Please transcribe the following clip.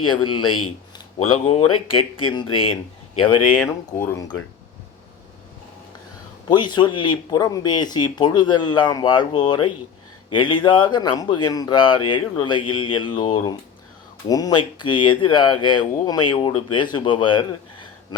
புரியவில்லை. உலகோரை கேட்கின்றேன், எவரேனும் கூறுங்கள். பொய் சொல்லி புறம்பேசி பொழுதெல்லாம் வாழ்வோரை எளிதாக நம்புகின்றார் எழிலுலகில் எல்லோரும். உண்மைக்கு எதிராக உவமையோடு பேசுபவர்.